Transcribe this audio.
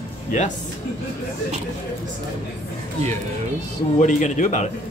Yes. Yes. What are you going to do about it?